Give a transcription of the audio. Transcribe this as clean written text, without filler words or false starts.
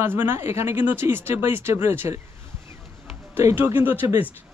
বাজবে না। এখানে কিন্তু হচ্ছে step by step রয়েছে, তো এটাও কিন্তু হচ্ছে বেস্ট।